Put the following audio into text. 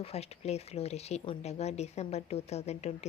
First ప్లేస్లో రిషి ఉండగా December 2020.